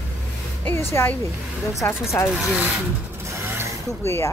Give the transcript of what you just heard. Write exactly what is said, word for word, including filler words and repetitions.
Et je suis arrivée. Donc, sa son sal gym ki tou pre a.